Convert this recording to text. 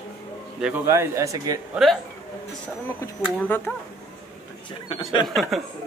देखो गाइस ऐसे गेट, अरे सर मैं कुछ बोल रहा था। अच्छा।